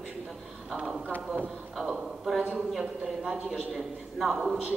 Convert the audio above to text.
Общем-то, как бы породил некоторые надежды на улучшение.